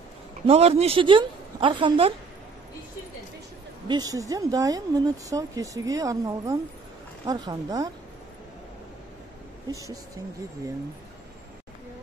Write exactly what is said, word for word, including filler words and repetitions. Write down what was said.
Мыналар нешеден арқандар? бес жүзден. Дайын, міне, тұсау кесуге арналған арқандар бес жүз теңгеден.